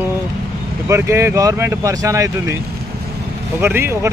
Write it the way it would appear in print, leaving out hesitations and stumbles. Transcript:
ఇప్పటికే గవర్నమెంట్ పరిశాన్ అవుతుంది. ఒకటి.